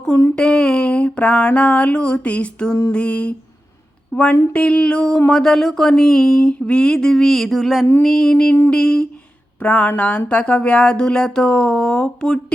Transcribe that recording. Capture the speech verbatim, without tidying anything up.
కుంటే ప్రాణాలు తీస్తుంది. వంటిల్లు మొదలుకొని వీధి వీధులన్నీ నిండి ప్రాణాంతక వ్యాధులతో పుట్టి.